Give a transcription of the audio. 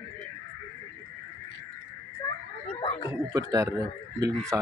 ऊपर तैर रहे हैं बिल्कुल।